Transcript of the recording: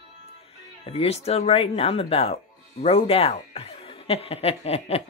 If you're still writing, I'm about wrote out.